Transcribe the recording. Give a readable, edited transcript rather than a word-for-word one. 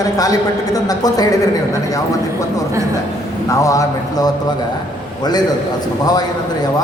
ಖಾಲಿ ಪೆಟ್ಟು ಬಿದ್ದ ನಕ್ಕೊಂತ ಹೇಳಿದ್ರಿ ನೀವು ನನಗೆ ಯಾವ ಒಂದು 20 ವರ್ಷದಿಂದ. ನಾವು ಆ ಮೆಟ್ಲು ಹತ್ತುವಾಗ ಒಳ್ಳೇದು. ಅದು ಸ್ವಭಾವ ಏನಂದರೆ ಯಾವಾಗ.